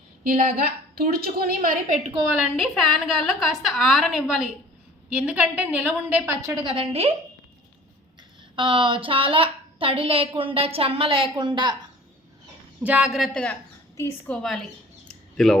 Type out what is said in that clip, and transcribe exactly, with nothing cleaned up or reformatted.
ఇలాగా తుడుచుకుని మరీ పెట్టుకోవాలండి. ఫ్యాన్ గాల్లో కాస్త ఆరనివ్వాలి, ఎందుకంటే నిలవ ఉండే పచ్చడి కదండి. చాలా తడి లేకుండా చెమ్మ లేకుండా జాగ్రత్తగా తీసుకోవాలి. ఇలా.